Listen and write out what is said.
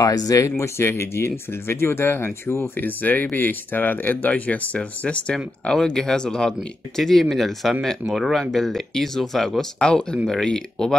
أعزائي المشاهدين، في الفيديو ده هنشوف إزاي بيشتغل ال digestive system أو الجهاز الهضمي. نبتدي من الفم مرورا بال esophagus أو المريء.